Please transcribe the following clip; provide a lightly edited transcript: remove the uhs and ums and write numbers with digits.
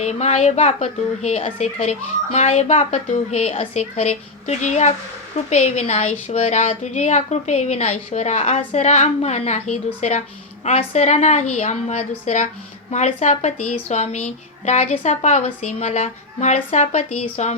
माय बाप तू हे असे खरे, माय बाप तू हे असे खरे. तुझिया कृपे विना ईश्वरा, तुझिया कृपे विना ईश्वरा, आसरा आम्हा नाही दुसरा, आसरा नाही आम्हा दुसरा. म्हाळसापती स्वामी राजसा पावसी मला, म्हाळसापती स्वामी.